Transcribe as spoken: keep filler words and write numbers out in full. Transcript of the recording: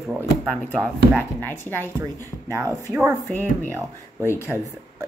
Royce by McDonald's back in nineteen ninety-three. Now, if you're a female, because